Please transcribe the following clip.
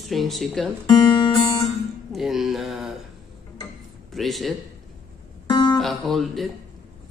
String second, then press it, hold it.